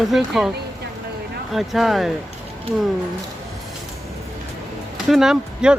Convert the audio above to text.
ซื้อของ จังเลยเนาะ ใช่ ซื้อน้ำเยอะ